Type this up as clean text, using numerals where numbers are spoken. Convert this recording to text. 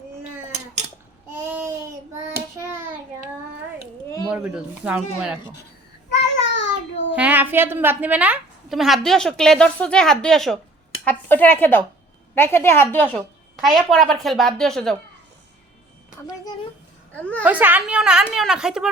বড় video, sound কমায় রাখো। হ্যাঁ আফিয়া, তুমি ভাত নিবে না? তুমি হাত ধুয়ে আসো, ক্লে ধরছো যে, হাত ধুয়ে আসো। হাত ওটা রেখে দাও, রেখে দিয়ে হাত ধুয়ে আসো। খাইয়া পর আবার খেলবা, হাত ধুয়ে আসো, যাও। হয়েছে, আর নিও না, আর নিও না, খাইতে পারো।